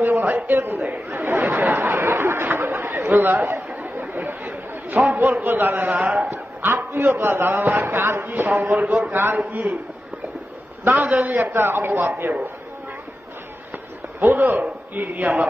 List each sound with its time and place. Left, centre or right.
0.0 s a sound: right
0.5 s a man's voice: right
0.8 s chatter: right
1.7 s chatter: right
5.1 s a man's voice: right
6.3 s a sound: right
7.2 s a man's voice: right
10.8 s a man's voice: right
11.4 s a man's voice: right
14.3 s a man's voice: right